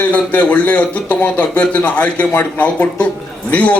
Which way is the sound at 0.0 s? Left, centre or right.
Left.